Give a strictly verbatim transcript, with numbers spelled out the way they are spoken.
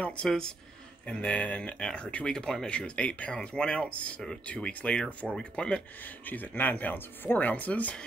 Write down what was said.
Ounces. And then at her two-week appointment, she was eight pounds, one ounce. So two weeks later, four-week appointment, she's at nine pounds, four ounces.